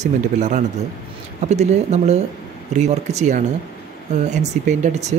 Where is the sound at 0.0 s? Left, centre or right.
Right.